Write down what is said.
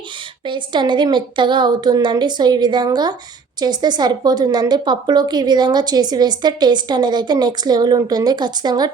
Paste అనేది మెత్తగా అవుతుందండి. సో ఈ విధంగా చేస్తే సరిపోతుందండి. పప్పులోకి ఈ విధంగా చేసి వేస్తే టేస్ట్ అనేది అయితే నెక్స్ట్ లెవెల్ ఉంటుంది. ఖచ్చితంగా.